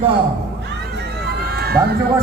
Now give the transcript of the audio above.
만족하십니까?